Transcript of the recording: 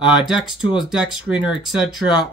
Dex Tools, Dex Screener, etc.